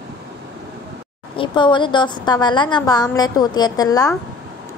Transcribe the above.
இப்போ ஒரு தோசை தவால நம்ம ஆம்லேட் ஊற்றி எடுத்துடலாம்.